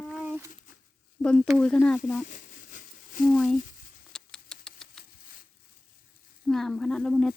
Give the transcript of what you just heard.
เบิ่งตุยขนาดพี่น้อง หอย งามขนาดแล้วเบิ่งใน